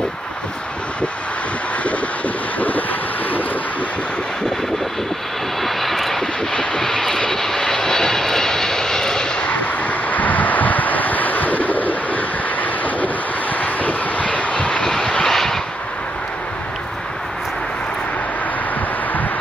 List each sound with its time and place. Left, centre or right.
5.6 s vehicle: centre
6.5 s vehicle: left
6.8 s vehicle: centre
9.5 s vehicle: left
13.6 s vehicle: left
14.2 s vehicle: left
14.8 s vehicle: centre